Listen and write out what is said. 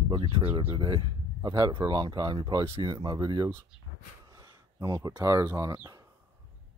Buggy trailer today. I've had it for a long time. You've probably seen it in my videos. I'm gonna put tires on it.